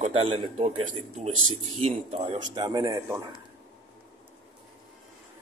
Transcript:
Tälle nyt oikeasti tulisi sit hintaa, jos tää menee ton.